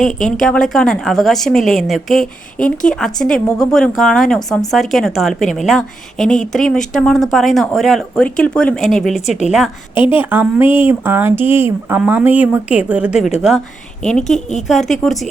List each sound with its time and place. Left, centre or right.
0.3 s speech: centre
9.9 s a woman's voice: left
10.2 s speech: centre